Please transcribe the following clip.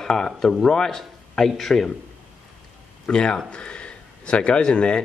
Heart, the right atrium. Now, so it goes in there.